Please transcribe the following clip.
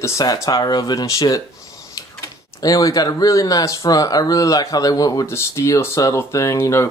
The satire of it and shit. Anyway, got a really nice front. I really like how they went with the steel subtle thing. You know,